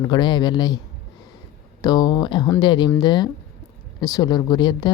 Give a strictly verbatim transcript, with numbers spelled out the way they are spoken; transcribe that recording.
করে আইবেলাই। তো এখন দিয়ে দিম দে চুলের গুড়িয়ে দে।